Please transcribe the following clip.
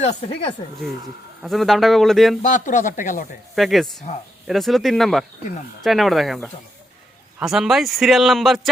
যাচ্ছে, ঠিক আছে। জি জি আচ্ছা, দামটা বলে দিন। 72,000 টাকা লটে। প্যাকেজ। হ্যাঁ। এটা ছিল 3 নাম্বার। 3 নম্বর। 4 নাম্বার দেখে আমরা। হাসান ভাই, সিরিয়াল নাম্বার।